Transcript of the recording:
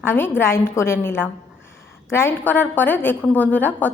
আমি গ্রাইন্ড করে নিলাম। গ্রাইন্ড করার পরে দেখুন বন্ধুরা, কত